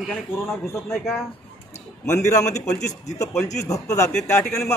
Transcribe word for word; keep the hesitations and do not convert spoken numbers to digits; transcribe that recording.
ठिकाणी कोरोना घुसत नाही का? मंदिरामध्ये पंचवीस, जिथं पंचवीस भक्त जाते त्या ठिकाणी.